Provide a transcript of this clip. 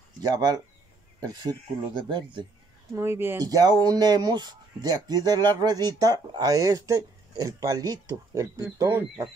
Ya va el círculo de verde. Muy bien. Y ya unemos de aquí de la ruedita a este el palito, el pitón.